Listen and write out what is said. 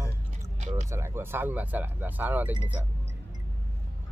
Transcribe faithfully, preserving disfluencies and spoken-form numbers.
တော်တော်ဆက်လိုက်ခုကစားပြီးမှဆက်လိုက်ဒါစားတော့တိတ်မဆက်။